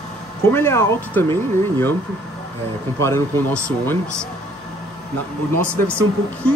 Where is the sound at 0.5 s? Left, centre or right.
Centre.